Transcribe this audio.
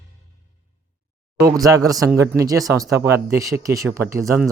लोकजागर संघटनेचे संस्थापक अध्यक्ष केशव पाटील जंजाळ.